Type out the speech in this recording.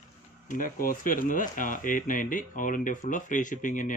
ഇതിന്റെ കോസ്റ്റ് വരുന്നത് 890, all India full free shipping.